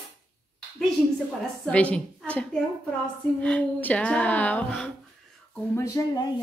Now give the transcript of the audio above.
Beijinho no seu coração. Beijinho. Até o próximo. Tchau. Tchau. Com uma geleia.